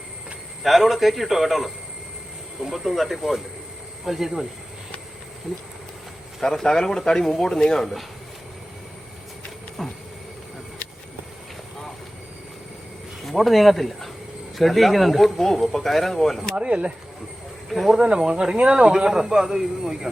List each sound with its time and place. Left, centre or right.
0.6 s speech: centre
2.7 s a man's voice: centre
6.4 s speech: centre
13.2 s speech: centre
16.6 s speech: right
17.7 s speech: centre
17.9 s a man's voice: right